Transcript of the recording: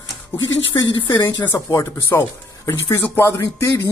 O que que a gente fez de diferente nessa porta, pessoal? A gente fez o quadro inteirinho.